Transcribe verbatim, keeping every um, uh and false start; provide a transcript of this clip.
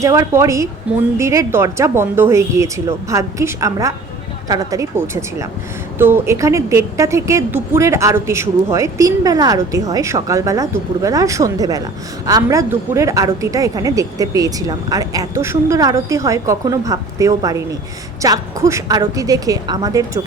যাওয়ার পরই মন্দিরের দরজা বন্ধ হয়ে গিয়েছিল। ভাগ্যিস আমরা তাড়াতাড়ি পৌঁছেছিলাম। তো এখানে দেড়টা থেকে দুপুরের আরতি শুরু হয়, তিন বেলা আরতি হয়, সকালবেলা, দুপুরবেলা আর সন্ধেবেলা। আমরা দুপুরের আরতিটা এখানে দেখতে পেয়েছিলাম। আর এত সুন্দর আরতি হয় কখনো ভাবতেও পারিনি। চাক্ষুষ আরতি দেখে আমাদের চোখে।